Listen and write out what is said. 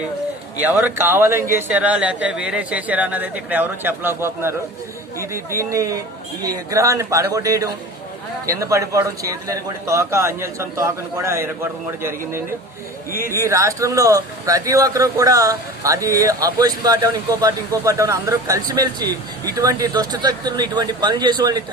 ఎవరు కావాలని చేశారా లేకపోతే వేరే చేశారా అన్నది అయితే ఇక్కడ ఎవరు చెప్పలేకపోతున్నారు. దీన్ని ఈ విగ్రహాన్ని పడగొట్టేయడం, కింద పడిపోవడం, చేతులు కూడా తోక ఆంజనేయ స్వామి తోకను కూడా ఎరగొట్టడం కూడా జరిగిందండి. ఈ రాష్ట్రంలో ప్రతి ఒక్కరూ కూడా అది అపోజిషన్ పార్టీ అవని, ఇంకో పార్టీ ఇంకో పార్టీ అవని అందరూ కలిసిమెలిసి ఇటువంటి దుష్ట శక్తులను, ఇటువంటి పనులు చేసే వాళ్ళని.